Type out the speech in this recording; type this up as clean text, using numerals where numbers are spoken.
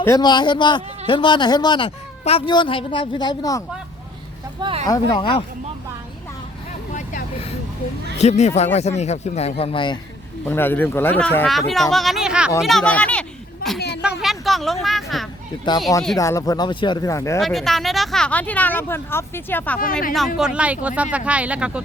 เห็นว่าเห็นว่าเห็นว่าน่ะเห็นว่าน่ะปั๊บโยนให้พี่น้องพี่น้องพี่น้อง เอาพี่น้องเอา คลิปนี้ฝากไว้สนี้ครับ คลิปไหนพรใหม่บางดาอย่าลืมกดไลค์กดแชร์กดติดตาม พี่น้องว่ากันนี่ค่ะ ออน พี่น้องว่ากันนี่ต้องแพนกล้องลงมาค่ะ ติดตามออนธิดาลำเพลิน Official ด้วยพี่น้องเด้อ ฝากติดตามด้วยนะค่ะออนธิดาลำเพลิน Official ฝากพ่อแม่พี่น้องกดไลค์กด subscribe แล้วก็กด